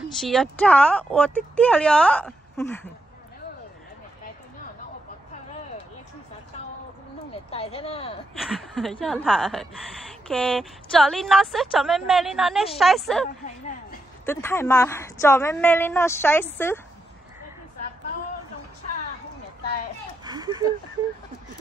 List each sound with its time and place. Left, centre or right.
0.2 s a woman's voice: centre
7.5 s a woman's voice: centre
8.4 s a woman's voice: centre
20.2 s a sound: centre